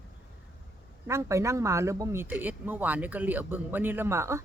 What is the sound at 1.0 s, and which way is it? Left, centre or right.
Speech, centre.